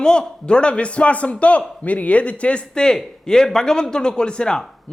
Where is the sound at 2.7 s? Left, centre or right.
Centre.